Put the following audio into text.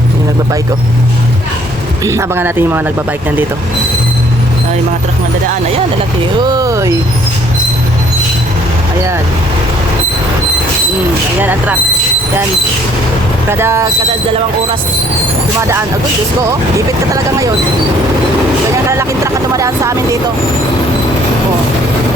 Yung nagbabike oh. Abangan natin yung mga nagbabike nandito. Ay, mga truck na dadaan. Ayan, lalaki. Uy. Ayan. Ayan ang truck. Ayan. Kada 2 oras dumadaan. Agoy, Diyos ko, oh. Ipit ka talaga ngayon. Ganyan kalalaking truck na dumadaan sa amin dito. Oh.